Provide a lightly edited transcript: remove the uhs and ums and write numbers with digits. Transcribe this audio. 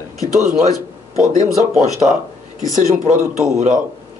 Que todos nós podemos apostar que seja um produtor rural.